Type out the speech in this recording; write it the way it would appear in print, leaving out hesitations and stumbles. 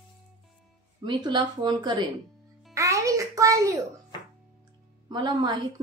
मी तुला फोन करेन. I will call you. मला माहीत.